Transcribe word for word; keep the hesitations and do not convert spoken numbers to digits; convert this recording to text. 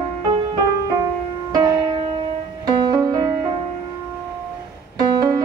(no speech)